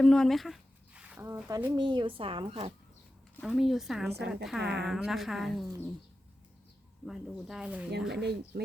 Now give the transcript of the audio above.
ำนวนไหมคะ ตอนนี้มีอยู่3ค่ะ อ๋อมีอยู่3กระถางนะคะนี่มาดูได้เลย ยังไม่ได้